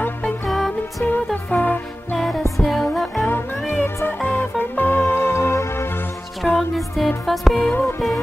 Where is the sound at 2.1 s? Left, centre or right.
Centre.